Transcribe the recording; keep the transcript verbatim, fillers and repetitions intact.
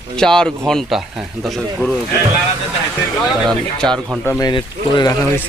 চার ঘন্টা। হ্যাঁ দর্শক, গরু দাঁড়ান, চার ঘন্টা ম্যারিনেট করে রাখা হয়েছে।